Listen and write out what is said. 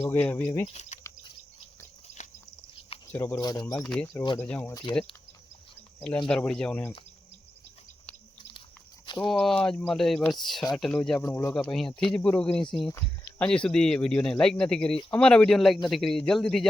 हो गए अभी अभी. ચરો પર વાડવાનું બાકી છે, ચરો વાડો જાઉં અત્યારે, એટલે અંધાર પડી જવાનું એમ. તો આજ માટે બસ આટલું જ. આપણો વ્લોગ આપણે અહીંયાથી જ પૂરો કરીએ છીએ. હજી સુધી વિડીયોને લાઈક નથી કરી, અમારા વિડીયોને લાઈક નથી કરી, જલ્દીથી.